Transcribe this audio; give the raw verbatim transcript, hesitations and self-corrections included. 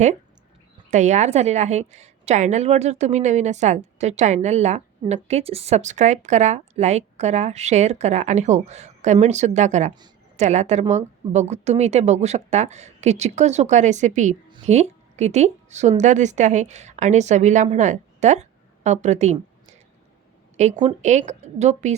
हे तयार झालेलं आहे. चॅनलवर जर तुम्ही नवीन असाल तर चॅनलला नक्कीच सबस्क्राईब करा, लाईक करा, शेअर करा आणि हो, कमेंटसुद्धा करा. चला तर मग बघू, तुम्ही इथे बघू शकता की चिकन सुका रेसिपी ही किती सुंदर दिसते आहे आणि चवीला म्हणाल तर अप्रतिम. एकूण एक जो पीस.